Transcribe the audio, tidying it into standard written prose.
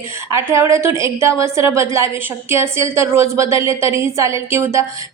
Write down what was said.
आठवड्यातून एकदा वस्त्र बदलावे. शक्य असेल तर रोज बदलले तरीही चालेल किंवा.